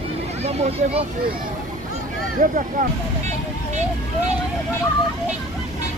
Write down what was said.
Vai morder você. Vem pra cá.